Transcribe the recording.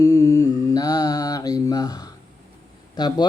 নাইমাহ। তারপর।